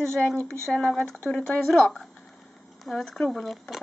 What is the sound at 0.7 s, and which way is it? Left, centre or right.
A child's voice, centre.